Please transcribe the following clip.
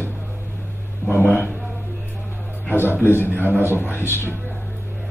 Mama has a place in the annals of our history.